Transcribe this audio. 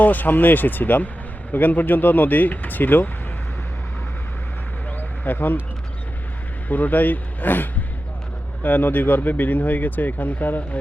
সামনে এসেছিলাম, ওখান পর্যন্ত নদী ছিল, এখন পুরোটাই নদী গর্ভে বিলীন হয়ে গেছে। এখানকার।